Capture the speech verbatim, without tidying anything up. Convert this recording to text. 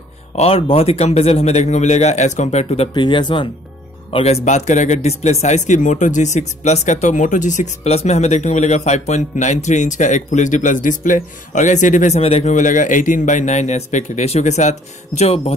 और बहुत ही कम बेजल हमें देखने को मिलेगा as compare to the previous one। और गाइस बात करें अगर डिस्प्ले साइज की मोटो जी सिक्स प्लस का, तो मोटो जी सिक्स प्लस में हमें देखने को मिलेगा five point nine three inch का एक full H D plus display. और गाइस ये डिवाइस हमें देखने को मिलेगा eighteen by nine aspect ratio के साथ, जो बहुत।